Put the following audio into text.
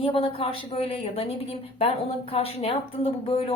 Niye bana karşı böyle ya da ne bileyim ben ona karşı ne yaptım da bu böyle.